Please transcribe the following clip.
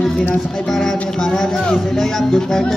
Pinasa kay Barane. Barane, easy layup. Good for